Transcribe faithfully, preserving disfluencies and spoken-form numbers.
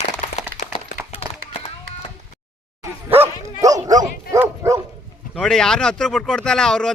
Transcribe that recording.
ನೋಡಿ, ಯಾರನ್ನೂ ಹತ್ರ ಬಿಟ್ಕೊಡ್ತಾ ಇಲ್ಲ ಅವರು.